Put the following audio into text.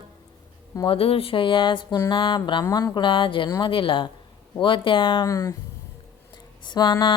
मधुशयास पुन्हा ब्राह्मणकुळात जन्म दिला व त्या स्वाना.